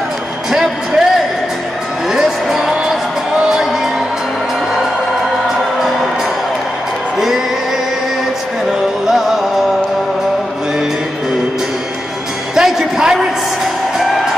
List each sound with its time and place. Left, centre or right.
0.5 s music: centre
2.0 s music: centre
5.6 s music: centre
7.2 s music: centre
9.0 s music: centre
12.5 s music: centre